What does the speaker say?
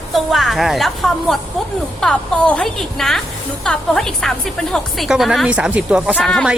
ตัว ใช่ แล้วพอหมดปุ๊บหนูต่อโปรให้อีกนะ หนูต่อโปรให้อีก 30 เป็น 60 ก็วันนั้นมี 30 ตัวก็สั่งเข้ามา